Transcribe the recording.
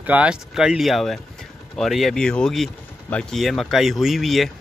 काश्त कर लिया हुआ है और ये अभी होगी। बाकी ये मकाई हुई हुई है।